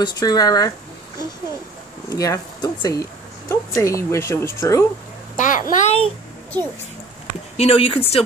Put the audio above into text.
Was true, Rara? Mm-hmm. Yeah, don't say you wish it was true. That my juice. You know, you can still